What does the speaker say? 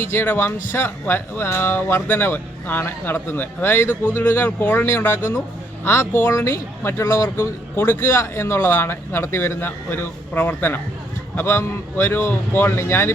ഈച്ചയുടെ വംശ വർധനവ് ആണ് നടത്തുന്നത്. അതായത് കൊതുകുകൾ കോളനി ഉണ്ടാക്കുന്നു, ആ കോളനി മറ്റുള്ളവർക്ക് കൊടുക്കുക എന്നുള്ളതാണ് നടത്തി വരുന്ന ഒരു പ്രവർത്തനം. അപ്പം ഒരു കോളനി.